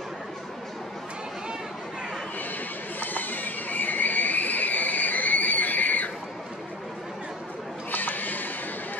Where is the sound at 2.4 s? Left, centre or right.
Left.